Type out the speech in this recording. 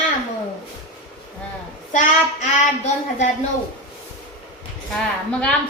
मग. हा. 7/8/2009. हा, मग आम.